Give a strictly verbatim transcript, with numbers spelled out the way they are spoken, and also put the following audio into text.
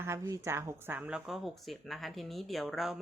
นะคะพี่จ๋าหกสามแล้วก็หกเจ็ดนะคะ ทีนี้เดี๋ยวเรา